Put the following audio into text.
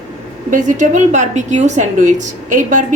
Vegetable barbecue sandwich. এই।